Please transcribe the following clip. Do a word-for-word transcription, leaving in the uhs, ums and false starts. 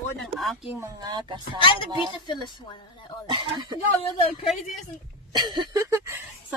Ng aking mga kasama. I'm the beautifulest one. No, you're the craziest.